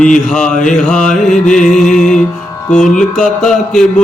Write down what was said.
হায় হায় রে, কলকাতাকে।